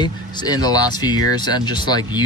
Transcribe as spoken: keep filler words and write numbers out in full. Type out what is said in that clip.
In the last few years and just like